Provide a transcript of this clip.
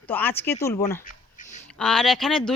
তো আজকে তুলবো না। আর এখানে দুই।